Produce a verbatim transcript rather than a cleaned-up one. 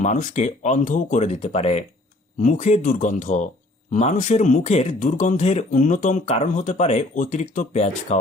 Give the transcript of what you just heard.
মানুষকে অন্ধও করে দিতে পারে। মুখে দুর্গন্ধ। মানুষের মুখের দুর্গন্ধের অন্যতম কারণ হতে পারে অতিরিক্ত পেঁয়াজ খাওয়া।